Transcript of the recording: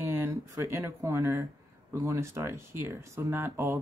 And for inner corner, we're going to start here. So not all